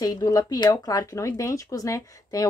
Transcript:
Do Lapiel, claro que não idênticos, né? Tem